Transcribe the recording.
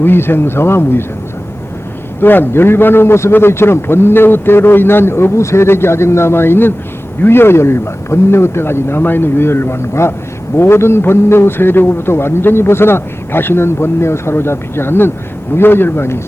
유위생사와 무위생사. 또한 열반의 모습에도 이처럼 번뇌의 때로 인한 어부 세력이 아직 남아있는 유여열반, 번뇌의 때가 아직 남아있는 유여열반과 모든 번뇌의 세력으로부터 완전히 벗어나 다시는 번뇌에 사로잡히지 않는 무여열반이.